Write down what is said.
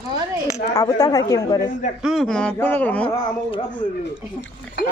আবু তালহা কেম করে? পড়ে গেল।